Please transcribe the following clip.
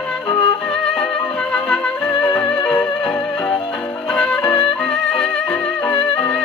(no speech)